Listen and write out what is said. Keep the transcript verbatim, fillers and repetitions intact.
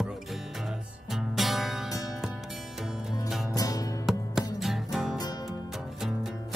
Girl, break the glass.